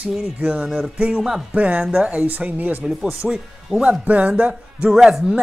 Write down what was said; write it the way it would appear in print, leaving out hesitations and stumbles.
Gunner tem uma banda, é isso aí mesmo, ele possui uma banda de heavy.